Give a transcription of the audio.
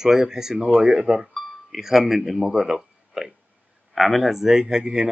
شوية بحيث ان هو يقدر يخمن الموضوع دوت. طيب اعملها إزاي؟ هاجي هنا.